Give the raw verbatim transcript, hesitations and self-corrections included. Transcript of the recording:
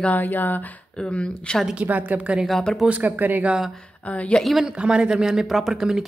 या शादी की बात कब करेगा, प्रपोज कब करेगा, या इवन हमारे दरमियान में प्रॉपर कम्युनिकेशन।